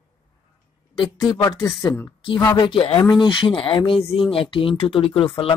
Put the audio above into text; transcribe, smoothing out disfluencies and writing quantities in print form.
দেখতেই পারতেছেন কিভাবে একটি অ্যানিমেশন অ্যামেজিং একটি ইন্ট্রো তৈরি করে ফেললাম।